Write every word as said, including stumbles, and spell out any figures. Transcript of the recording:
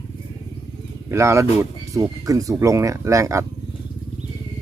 เวลาเราดูดสูบขึ้นสูบลงเนี่ยแรงอัด